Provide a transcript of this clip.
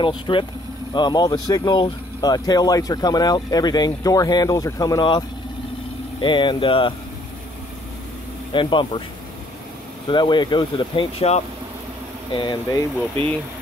Strip. All the signals, tail lights are coming out, everything. Door handles are coming off, and bumpers. So that way it goes to the paint shop, and they will be